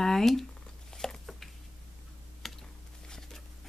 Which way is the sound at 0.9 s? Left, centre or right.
Centre.